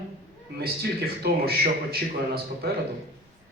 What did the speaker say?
Не стільки в тому, що очікує нас попереду,